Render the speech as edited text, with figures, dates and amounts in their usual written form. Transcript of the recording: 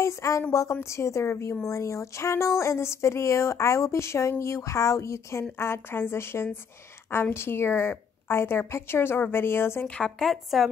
Guys, and welcome to the Review Millennial channel. In this video, I will be showing you how you can add transitions to your either pictures or videos in CapCut. So I'm